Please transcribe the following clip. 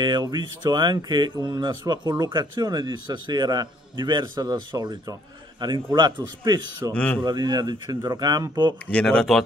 Ho visto anche una sua collocazione di stasera diversa dal solito. Ha rinculato spesso sulla linea del centrocampo. Gliene ha dato.